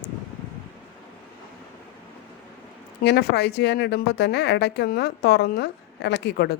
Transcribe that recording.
ഇങ്ങനെ ഫ്രൈ ചെയ്യാനിടുമ്പോൾ തന്നെ ഇടയ്ക്കൊന്ന് തുറന്ന് ഇളക്കി കൊടുക്കുക.